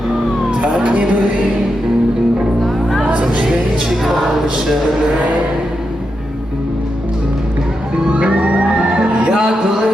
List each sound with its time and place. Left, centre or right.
0.8 s music: right
3.1 s music: right
3.8 s music: centre
8.3 s music: right
9.3 s music: right